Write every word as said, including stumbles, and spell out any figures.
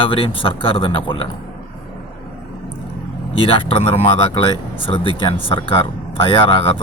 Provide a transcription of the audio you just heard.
എല്ലാവരെയും സർക്കാർ തന്നെ കൊല്ലണം. ഈ രാഷ്ട്ര നിർമ്മാതാക്കളെ ശ്രദ്ധിക്കാൻ സർക്കാർ തയ്യാറാകാത്ത.